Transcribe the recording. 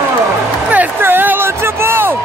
Mr. Eligible!